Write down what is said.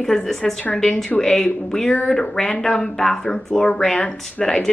Because this has turned into a weird random bathroom floor rant that I did